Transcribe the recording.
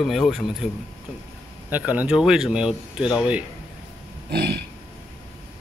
没有什么对不，那可能就是位置没有对到位。